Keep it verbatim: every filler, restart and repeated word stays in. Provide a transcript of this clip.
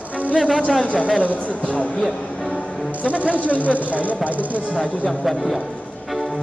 因为刚刚嘉颖讲到了个字“讨厌”，怎么可以就因为讨厌把一个电视台就这样关掉？